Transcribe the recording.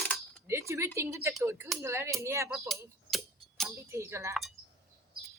เดี๋ยวชีวิตจริงก็จะเกิดขึ้นกันแล้วเนี่ยพระสงฆ์ ทำพิธีกันแล้ว